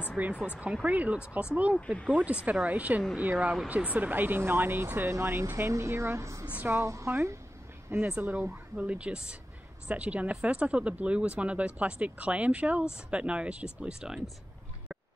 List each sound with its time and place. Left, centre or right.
0.2 s a woman's voice: right
6.5 s speech: right
6.8 s a woman's voice: right
8.2 s speech: right
8.7 s speech: centre